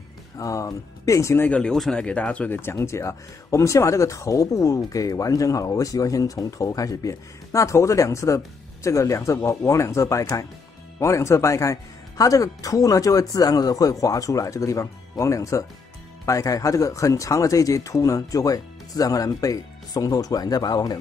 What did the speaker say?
变形的一个流程来给大家做一个讲解啊。我们先把这个头部给完整好了，我会习惯先从头开始变。那头这两侧的这个两侧往两侧掰开，往两侧掰开，它这个凸呢就会自然而然会滑出来。这个地方往两侧掰开，它这个很长的这一节凸呢就会自然而然被松透出来。你再把它往两。